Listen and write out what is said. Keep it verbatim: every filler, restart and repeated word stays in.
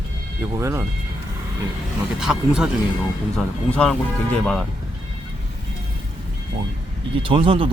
이게 보면은 예, 이렇게 다 공사 중이에요. 공사 공사하는 곳이 굉장히 많아요. 어, 이게 전선도.